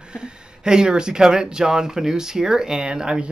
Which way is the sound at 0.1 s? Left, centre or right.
Right.